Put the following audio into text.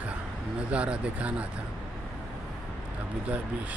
का नज़ारा दिखाना था। Abu Dhabi.